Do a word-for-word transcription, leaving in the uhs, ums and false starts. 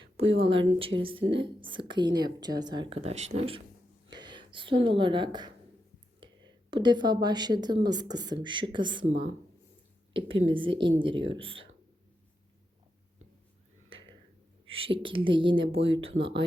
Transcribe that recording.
Bu yuvaların içerisine sık iğne yapacağız arkadaşlar. Son olarak bu defa başladığımız kısım, şu kısma ipimizi indiriyoruz. Şu şekilde yine boyutunu